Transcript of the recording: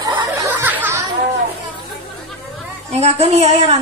Enggakeun ieu aya.